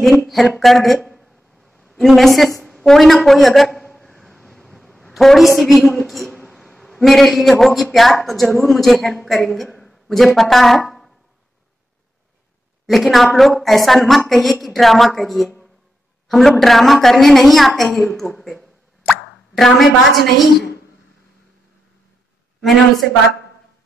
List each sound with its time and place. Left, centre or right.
0.6 s a woman's voice: centre
12.8 s a woman's voice: centre
22.6 s a woman's voice: centre